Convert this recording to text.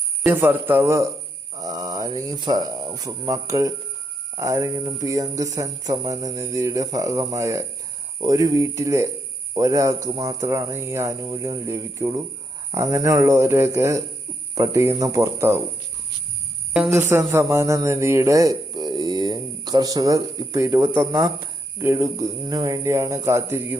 ഭർത്താവ് അല്ലെങ്കിൽ മക്കൾ ആരെങ്കിലും PM Kisan Samman നിധിയുടെ ഭാഗമായാൽ ഒരു വീട്ടിലെ ഒരാൾക്ക് മാത്രമാണ് ഈ ആനുകൂല്യം ലഭിക്കുള്ളൂ. അങ്ങനെയുള്ളവരെയൊക്കെ പട്ടികയിൽ നിന്ന് പുറത്താവും. PM Kisan Samman നിധിയുടെ കർഷകർ ഇപ്പൊ 21-ാം ഗഡുവിന് വേണ്ടിയാണ് കാത്തിരിക്കുന്നത്.